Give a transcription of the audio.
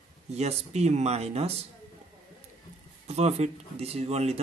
SP minus profit. This is only the.